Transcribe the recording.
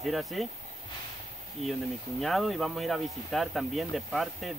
Decir así, y donde mi cuñado, y vamos a ir a visitar también de parte